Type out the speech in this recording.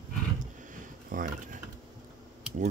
Alright. We're